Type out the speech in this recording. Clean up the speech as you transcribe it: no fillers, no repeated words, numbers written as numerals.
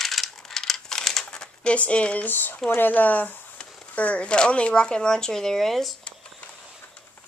This is one of the, or the only rocket launcher there is.